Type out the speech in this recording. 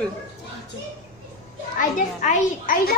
I